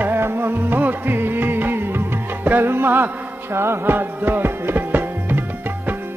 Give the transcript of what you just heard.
এমন মতি কলমা শাহাদতে।